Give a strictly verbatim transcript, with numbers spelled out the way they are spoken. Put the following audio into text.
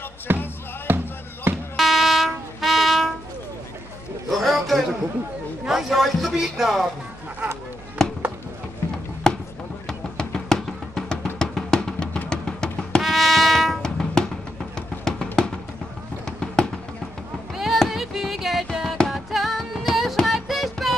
So hört denn, was wir euch zu bieten haben. Wer will viel Geld ergattern, der schreibt sich bei.